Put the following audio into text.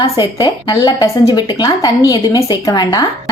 சேர்த்து நல்லா பிசைஞ்சு விட்டுக்கலாம். தண்ணி எதுவுமே சேர்க்க வேண்டாம்.